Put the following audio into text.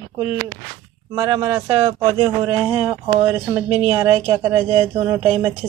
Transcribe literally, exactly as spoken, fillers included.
बिल्कुल मरा मरा सा पौधे हो रहे हैं और समझ में नहीं आ रहा है क्या करा जाए। दोनों टाइम अच्छे।